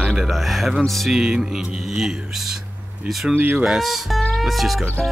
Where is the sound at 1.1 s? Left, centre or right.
Centre.